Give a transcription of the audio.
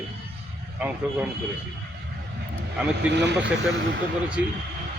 অংশগ্রহণ করেছি। আমি 3 নম্বর সেক্টরে যুদ্ধ করেছি।